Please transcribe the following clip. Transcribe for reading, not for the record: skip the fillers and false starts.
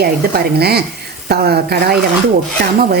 ஆகிடுது பாருங்களேன். கடாயில் வந்து ஒட்டாமல்.